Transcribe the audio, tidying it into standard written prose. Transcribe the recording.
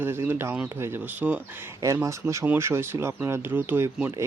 কিন্তু ডাউনলোড হয়ে যাবে। সো এর মাঝখানে সমস্যা হয়েছিল, আপনারা দ্রুত ওয়েবমোড।